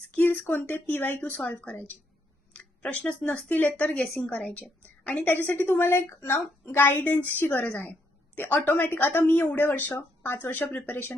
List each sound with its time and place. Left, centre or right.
0.1 s a woman's voice: centre
2.5 s a sound: centre
3.1 s a woman's voice: centre